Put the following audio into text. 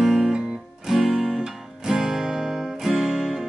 (no speech)